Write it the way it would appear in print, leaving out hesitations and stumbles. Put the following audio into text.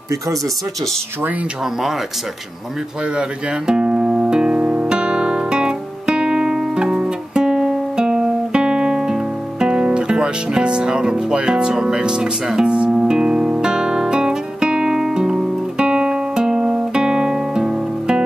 Because it's such a strange harmonic section. Let me play that again. The question is how to play it so it makes some sense.